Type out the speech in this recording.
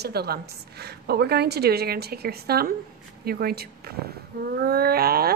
To the lumps. What we're going to do is you're going to take your thumb, you're going to press.